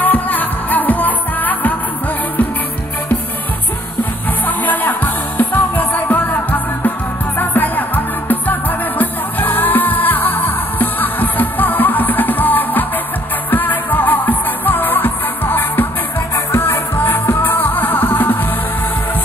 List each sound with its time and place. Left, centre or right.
0.0 s music: left
4.5 s music: left